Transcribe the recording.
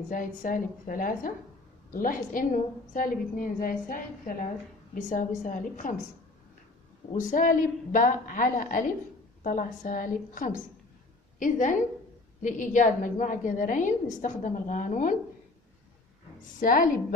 زائد سالب 3. نلاحظ إنه سالب 2 زائد سالب 3 بيساوي سالب 5، وسالب باء على ألف طلع سالب 5. إذن لإيجاد مجموع الجذرين نستخدم القانون سالب.